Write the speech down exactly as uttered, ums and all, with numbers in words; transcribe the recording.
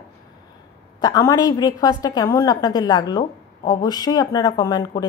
তা আমার এই ব্রেকফাস্টটা কেমন আপনাদের লাগলো অবশ্যই আপনারা কমেন্ট করে।